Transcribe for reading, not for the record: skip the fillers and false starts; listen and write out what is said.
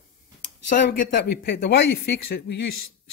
So we'll get that repaired. The way you fix it, we use